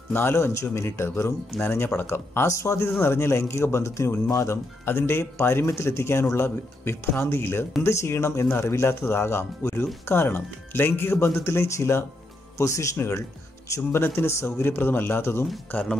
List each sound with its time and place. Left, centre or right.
0.1 s a man's voice: left
1.6 s a man's voice: left
3.0 s a man's voice: left
4.8 s a man's voice: left
7.8 s a man's voice: left
12.9 s a man's voice: left